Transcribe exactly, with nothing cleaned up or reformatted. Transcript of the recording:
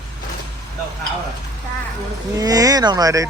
เราขาวเหรอ นี่น้องหน่อยได้